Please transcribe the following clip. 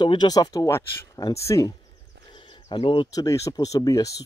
So we just have to watch and see. I know today is supposed to be a